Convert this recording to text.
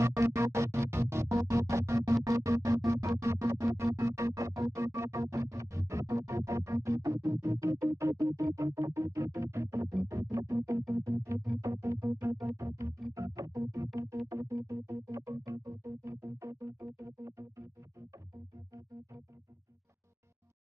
(no speech)